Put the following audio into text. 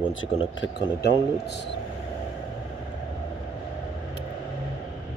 Once you're going to click on the downloads.